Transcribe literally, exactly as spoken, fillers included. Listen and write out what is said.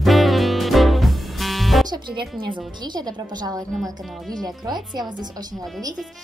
Привет, меня зовут Лилия, добро пожаловать на мой канал Лилия Кроется, я вас здесь очень рада видеть.